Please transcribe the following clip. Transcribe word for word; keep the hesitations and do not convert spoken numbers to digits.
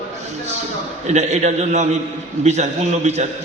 এটা এটার জন্য আমি বিচার, পূর্ণ বিচার।